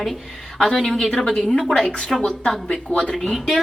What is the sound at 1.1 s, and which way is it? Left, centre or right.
Speech, left.